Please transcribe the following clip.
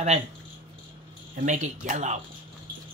And make it yellow.